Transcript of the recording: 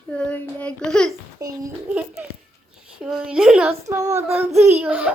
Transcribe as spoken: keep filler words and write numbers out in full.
Şöyle göstereyim. Şöyle nasıl havada duyuyor.